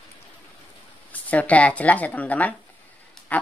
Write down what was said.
Sudah jelas ya teman-teman.